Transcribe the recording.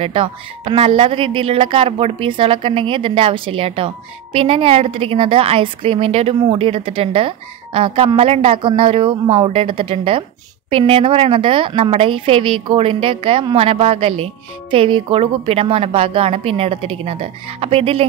കേട്ടോ. അപ്പം നല്ല രീതിയിലുള്ള കാർഡ്ബോർഡ് പീസുകളൊക്കെ ഉണ്ടെങ്കിൽ ഇതിന്റെ ആവശ്യമില്ല കേട്ടോ. പിന്നെ ഞാൻ എടുത്തിരിക്കുന്നത് ഐസ്ക്രീമിന്റെ ഒരു മൂടി എടുത്തിട്ടുണ്ട്, കമ്മലുണ്ടാക്കുന്ന ഒരു മൗൾഡ് എടുത്തിട്ടുണ്ട്. പിന്നെയെന്ന് പറയണത് നമ്മുടെ ഈ ഫെവിക്കോളിന്റെ ഒക്കെ മൊനഭാഗമല്ലേ, ഫെവിക്കോൾ കുപ്പിയുടെ മൊനഭാഗമാണ് പിന്നെ എടുത്തിരിക്കുന്നത്. അപ്പോൾ ഇതില്ലെങ്കിൽ